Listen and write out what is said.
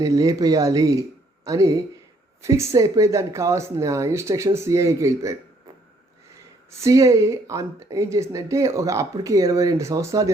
లేపేయాలి అని ఫిక్స్ అయిపోయి దానికి కావాల్సిన ఇన్స్ట్రక్షన్ సిఐఏకి వెళ్ళిపోయాడు. సిఐఏ ఏం చేసిందంటే, ఒక అప్పటికి 22 సంవత్సరాలు.